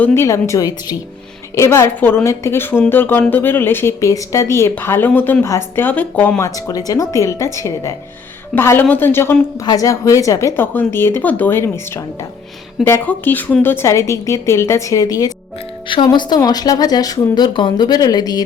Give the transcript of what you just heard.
দিলাম জয়িত্রী। এবার ফোড়নের থেকে সুন্দর গন্ধ বেরোলে সেই পেস্টটা দিয়ে ভালো মতন ভাজতে হবে, কম আঁচ করে, যেন তেলটা ছেড়ে দেয়। ভালো মতন যখন ভাজা হয়ে যাবে তখন দিয়ে দেবো দইয়ের মিশ্রণটা। দেখো কি সুন্দর চারিদিক দিয়ে তেলটা ছেড়ে দিয়ে সমস্ত মশলা ভাজা সুন্দর গন্ধ বেরোলে দিয়ে